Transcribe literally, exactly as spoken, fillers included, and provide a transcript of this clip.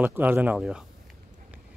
Balıklardan alıyor.